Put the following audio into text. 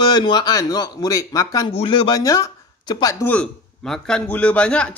Penuaan. Tengok murid, makan gula banyak, cepat tua. Makan gula banyak,